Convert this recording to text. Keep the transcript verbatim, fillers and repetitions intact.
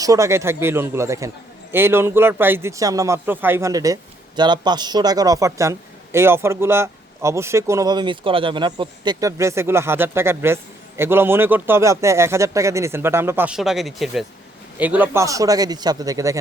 টাকায় থাকবে এই লোনগুলো। দেখেন, এই লোনগুলোর প্রাইস দিচ্ছি আমরা মাত্র ফাইভ হান্ড্রেডে। যারা পাঁচশো টাকার অফার চান, এই অফারগুলো অবশ্যই কোনোভাবে মিস করা যাবে না। প্রত্যেকটা ড্রেস এগুলো হাজার টাকার ড্রেস, এগুলো মনে করতে হবে আপনি এক হাজার টাকা দিয়ে নিচ্ছেন, বাট আমরা পাঁচশো টাকায় দিচ্ছি ড্রেস। এগুলো পাঁচশো টাকায় দিচ্ছি আপনাদেরকে। দেখেন।